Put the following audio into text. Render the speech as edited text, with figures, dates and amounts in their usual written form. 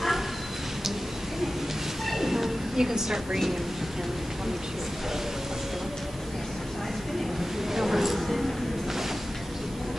You can start bringing them in.